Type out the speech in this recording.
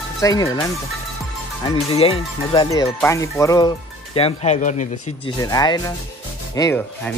चाहिने होला नि त। हामी चाहिँ यहीँ मजाले अब पानी पऱ्यो, क्याम्प फायर गर्ने त सिचुएसन आएन, यहीँ हो हामी।